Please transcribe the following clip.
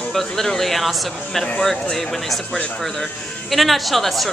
Both literally and also metaphorically when they support it further. In a nutshell, that's sort